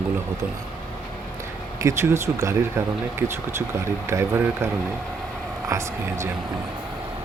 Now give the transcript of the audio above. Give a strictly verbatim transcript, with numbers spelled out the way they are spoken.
হতো না। কিছু কিছু গাড়ির কারণে, কিছু কিছু গাড়ির ড্রাইভারের কারণে আজকে এই জ্যামগুলো।